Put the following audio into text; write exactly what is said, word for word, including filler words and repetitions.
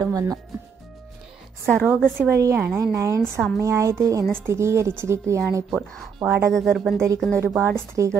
വന്നു. സറോഗസി വഴിയാണ് നയൻസ് അമ്മയായത് എന്ന് സ്ഥിരീകരിച്ചിരിക്കുകയാണിപ്പോൾ. വാടക ഗർഭം ധരിക്കുന്ന ഒരുപാട് സ്ത്രീകൾ.